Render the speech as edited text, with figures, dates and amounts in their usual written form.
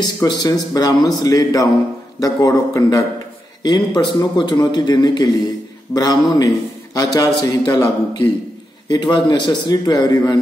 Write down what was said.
Questions Brahmans laid down the code of conduct. इन प्रश्नों को चुनौती देने के लिए ब्राह्मणों ने आचार संहिता लागू की। It was necessary to everyone.